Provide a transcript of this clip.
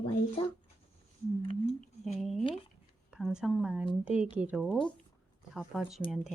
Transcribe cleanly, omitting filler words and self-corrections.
말죠? 네. 방석 만들기로 접어주면.